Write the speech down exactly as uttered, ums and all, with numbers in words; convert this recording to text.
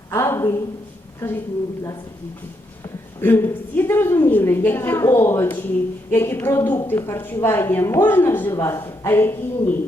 А ви, скажіть мені, будь ласка, діти, всі зрозуміли, які овочі, які продукти харчування можна вживати, а які ні?